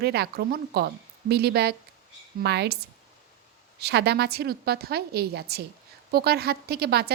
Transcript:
আক্রমণ কম। Mealybug, mites, সাদা মাছির উৎপাত হয় এই গাছে। পোকার হাত থেকে বাঁচাতে।